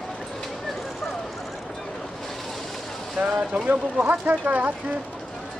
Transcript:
자, 정면 보고 하트 할까요? 하트.